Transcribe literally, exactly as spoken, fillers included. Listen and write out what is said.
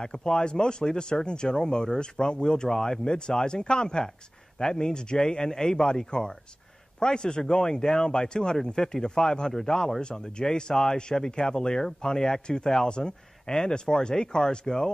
Applies mostly to certain General Motors front-wheel drive, midsize, and compacts. That means J and A body cars. Prices are going down by two hundred fifty to five hundred dollars on the J-size Chevy Cavalier, Pontiac two thousand, and as far as A cars go,